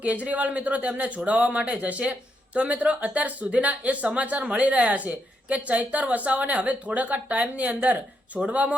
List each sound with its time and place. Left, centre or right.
0.0 s speech: right